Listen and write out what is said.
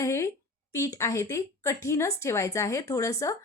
हे पीठ आहे ते कठीणच ठेवायचं आहे थोडंसं.